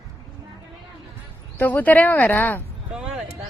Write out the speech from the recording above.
తవ్వుతారేమో కదా. తోమాలి.